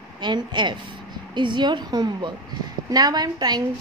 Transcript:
and F is your homework. Now I am trying.